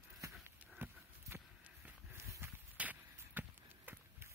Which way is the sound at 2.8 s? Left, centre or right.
Right.